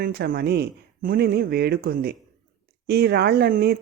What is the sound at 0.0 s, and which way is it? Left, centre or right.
Speech, right.